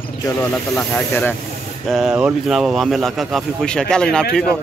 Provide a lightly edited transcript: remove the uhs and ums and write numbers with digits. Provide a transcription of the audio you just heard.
چلو، اللہ تعالیٰ خیر کرے۔ تے اور بھی جناب عوام علاقہ کافی خوش ہے۔ کیا حال ہے جناب، ٹھیک ہو؟